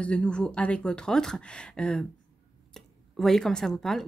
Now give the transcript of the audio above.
De nouveau avec votre autre. Voyez comment ça vous parle.